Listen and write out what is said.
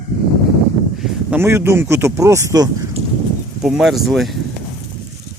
На мою думку, то просто померзли.